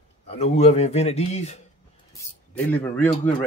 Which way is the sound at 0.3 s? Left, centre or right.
Centre.